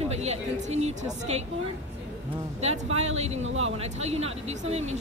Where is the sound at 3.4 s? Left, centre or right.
Right.